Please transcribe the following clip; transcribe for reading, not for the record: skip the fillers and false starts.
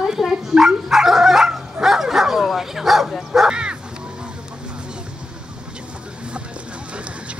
Letra T. Boa.